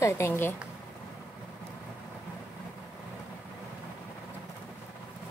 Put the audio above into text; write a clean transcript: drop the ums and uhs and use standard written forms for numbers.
कर देंगे।